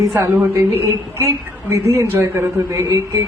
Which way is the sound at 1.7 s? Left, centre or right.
Right.